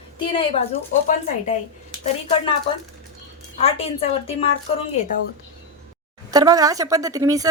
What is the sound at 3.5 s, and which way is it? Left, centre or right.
Speech, left.